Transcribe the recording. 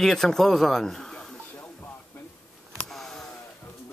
You get some clothes on.